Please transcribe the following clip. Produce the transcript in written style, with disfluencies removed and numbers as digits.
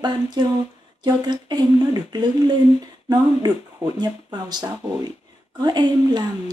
Ban cho các em nó được lớn lên, nó được hội nhập vào xã hội. Có em làm.